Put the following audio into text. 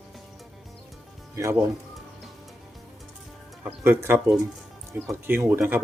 นี่ครับผม ผักพึกครับผมหรือผักขี้หูดนะครับ